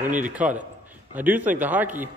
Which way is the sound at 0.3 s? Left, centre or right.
Centre.